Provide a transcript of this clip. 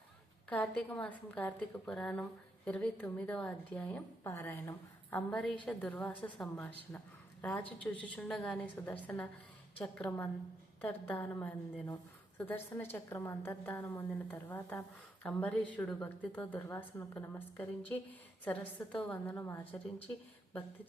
కార్తీక మాసం కార్తీక పురాణం 29వ అధ్యాయం పారాయణం. అంబరీష దుర్వాస సంభాషణ. రాజు చూచుచుండగానే సుదర్శన చక్రం అంతర్ధానమందెను. సుదర్శన చక్రం అంతర్ధానమొందిన తర్వాత అంబరీషుడు భక్తితో దుర్వాసనకు నమస్కరించి సరస్సుతో వందనం ఆచరించి భక్తి.